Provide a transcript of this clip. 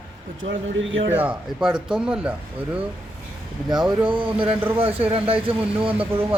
കൊച്ചു വളർന്നുകൊണ്ടിരിക്കുക. ഇപ്പം അടുത്തൊന്നുമല്ല, ഞാൻ ഒരു ഒന്ന് രണ്ട് പ്രാവശ്യം രണ്ടാഴ്ച മുന്നേ വന്നപ്പോഴും.